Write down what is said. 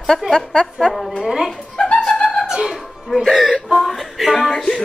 6, 7, 8, 2, 3, 4, 5.